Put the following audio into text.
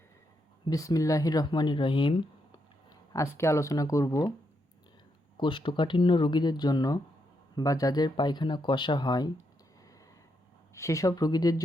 বিসমিল্লাহির রহমানির রহিম। আজকে আলোচনা করব কোষ্ঠকাঠিন্য রোগীদের জন্য বা যাদের পায়খানা কষা হয় সেসব রোগীদের।